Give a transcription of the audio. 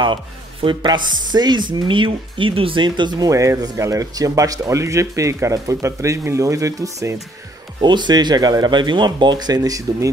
Foi para 6.200 moedas, galera. Tinha bastante. Olha o GP, cara. Foi para 3.800.000. Ou seja, galera, vai vir uma box aí nesse domingo.